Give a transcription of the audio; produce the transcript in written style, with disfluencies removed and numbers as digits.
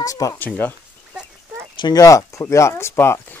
Axe back, Chinga. Chinga, put the axe back.